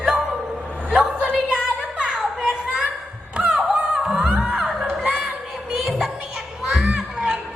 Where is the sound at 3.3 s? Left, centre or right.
Centre.